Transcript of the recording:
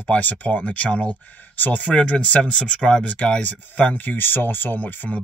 By supporting the channel. So 307 subscribers, guys. Thank you so, so much from the